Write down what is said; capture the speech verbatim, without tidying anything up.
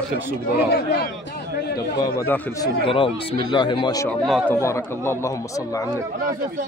داخل سوق دراو، دبابة داخل سوق دراو. بسم الله ما شاء الله تبارك الله، اللهم صل على النبي.